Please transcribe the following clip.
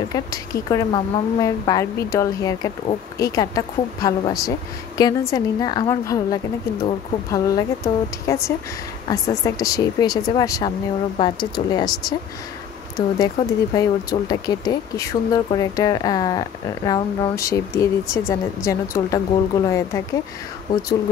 কাট কী করে মাম্মামের Barbie doll hair cut, ও এই কাটটা খুব ভালোবাসে, কেন জানি না, আমার ভালো লাগে না, কিন্তু ওর খুব ভালো লাগে। তো ঠিক আছে, আস্তে আস্তে একটা শেপে এসে যাবে। আর সামনে ওর বার্থডে চলে আসছে। তো দেখো দিদিভাই ওর চুলটা কেটে কি সুন্দর করে একটা round round shape দিয়ে দিচ্ছে, যেন চুলটা গোল গোল হয়ে থাকে। ও চুলগুলো।